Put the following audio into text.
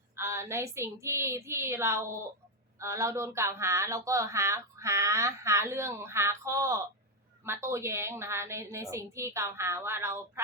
ในสิ่งที่เราโดนกล่าวหาเราก็หาเรื่องหาข้อ มาโต้แย้งนะคะในสิ่งที่กล่าวหาว่าเราพ